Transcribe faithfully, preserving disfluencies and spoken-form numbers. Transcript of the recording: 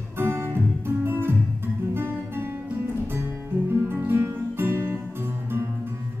(no speech)